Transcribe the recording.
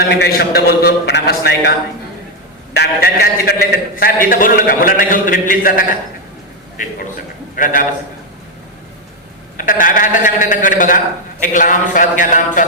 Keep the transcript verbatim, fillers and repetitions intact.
मी काही शब्द बोलतो, मनापासून नाही का? ज्यांच्या हात चिकटले ते- साहेब, इथं बोलू नका, मुलांना घेऊन तुम्ही प्लीज जाता का? प्लीज थोडंसं बेटा, डावा. आता डाव्या हाताच्या अंगठ्याकडे बघा. एक लांब श्वास घ्या, लांब श्वास.